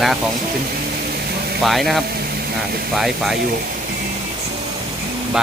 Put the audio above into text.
ณะของเป็น ฝายนะครับเป็นฝายอยู่